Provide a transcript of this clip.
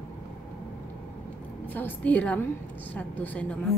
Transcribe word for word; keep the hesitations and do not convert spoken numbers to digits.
Saus tiram satu sendok makan.